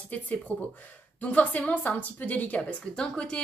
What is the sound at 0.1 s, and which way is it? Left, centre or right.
A woman's voice, left.